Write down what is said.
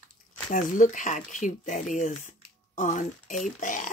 Guys, look how cute that is on a basket.